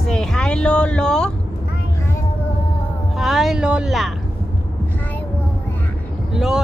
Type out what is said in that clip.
Say hi, Lolo. Hi, Lola. Hi, Lola.